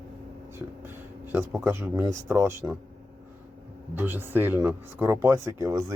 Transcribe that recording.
Зараз покажу, мені страшно. Дуже сильно. Скоро пасіки возить.